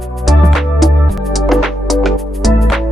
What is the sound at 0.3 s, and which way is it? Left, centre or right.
Music, centre.